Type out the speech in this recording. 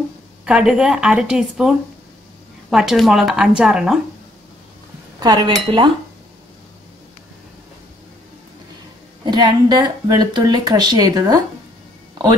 കടുക് അര ടീസ്പൂൺ, വറ്റൽമുളക് 5-6 എണ്ണം, കറിവേപ്പില, 2 വെളുത്തുള്ളി ക്രഷ് ചെയ്തത്,